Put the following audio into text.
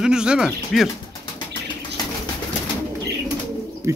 Gördünüz değil mi? 1.